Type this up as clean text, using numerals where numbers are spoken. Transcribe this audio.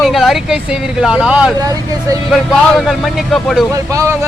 நீங்கள் அறிக்கை செய்வீர்களானால் அறிக்கை செய்வீர்கள், உங்கள் பாவங்கள் மன்னிக்கப்படும். உங்கள் பாவங்கள்.